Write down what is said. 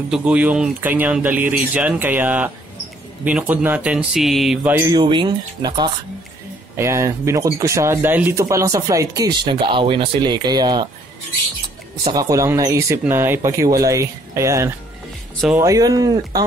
Dugo yung kanyang daliri dyan, kaya binukod natin si Vayo Ewing, nakak. Ayan, binukod ko siya dahil dito pa lang sa flight cage, nag-aaway na sila eh. Kaya saka ko lang naisip na ipaghiwalay. Ayan. So, ayun ang